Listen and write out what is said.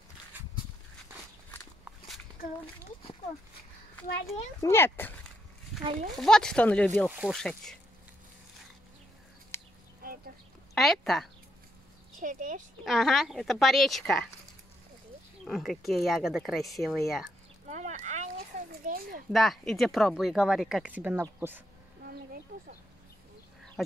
Клубничку? Малинку? Нет. Малинку? Вот что он любил кушать. Это А это? Черешня? Ага, это поречка. Какие ягоды красивые. Мама, а они созрели? Да, иди пробуй и говори, как тебе на вкус. Мама, дай пожалуйста.